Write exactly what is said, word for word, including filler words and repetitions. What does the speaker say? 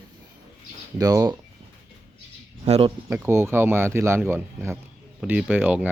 เดี๋ยว ให้รถแมคโครเข้ามาที่ร้านก่อนนะครับ พอดีไปออกงาน